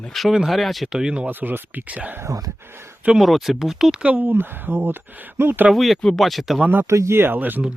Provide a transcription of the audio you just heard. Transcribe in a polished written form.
Якщо він гарячий, то він у вас уже спікся. От. В цьому році був тут кавун. От. Ну, трави, як ви бачите, вона то є, але ж ну,